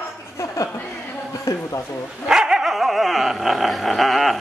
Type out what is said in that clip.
だいぶ出そう。